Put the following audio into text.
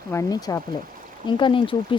ఇవన్నీ చేపలే. ఇంకా నేను చూపి.